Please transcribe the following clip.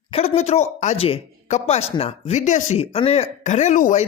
ખેડૂત મિત્રો, આજે કપાસના વિદેશી અને ઘરેલું વાયદા.